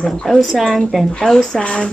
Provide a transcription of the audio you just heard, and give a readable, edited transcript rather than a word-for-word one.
7,000, 10,000.